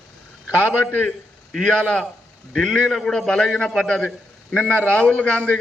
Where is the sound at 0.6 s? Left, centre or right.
Left.